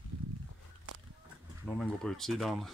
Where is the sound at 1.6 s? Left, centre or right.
Centre.